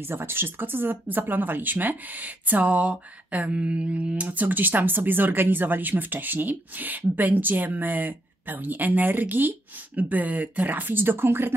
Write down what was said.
Wszystko, co zaplanowaliśmy, co gdzieś tam sobie zorganizowaliśmy wcześniej. Będziemy pełni energii, by trafić do konkretnego.